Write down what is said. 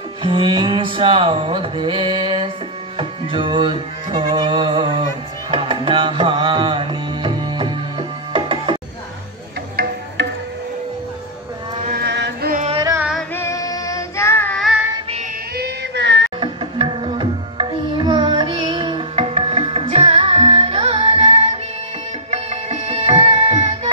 হিংসা ও দ্বেষ, যুদ্ধ, হানাহানি।